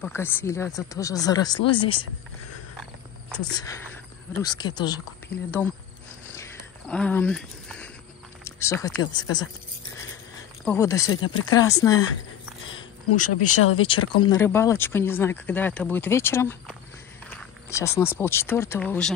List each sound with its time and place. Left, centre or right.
0.0 s speech: centre
4.4 s speech: centre
6.3 s a sound: centre
8.5 s speech: centre
10.6 s speech: centre
11.1 s speech: left
11.5 s speech: centre
13.1 s speech: left
13.9 s speech: left
14.4 s speech: centre